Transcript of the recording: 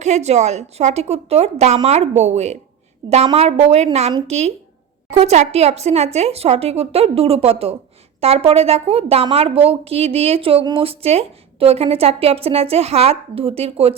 জল? সঠিক উত্তর দামার বউয়ের। দামার বউয়ের নাম কি? দেখো চারটি অপশন আছে, সঠিক উত্তর দুরুপত। তারপরে দেখো দামার বউ কি দিয়ে চোখ মুছছে? তো এখানে চারটি অপশন আছে, হাত, ধুতির।